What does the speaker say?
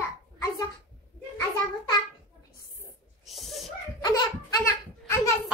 А я вот так. Она.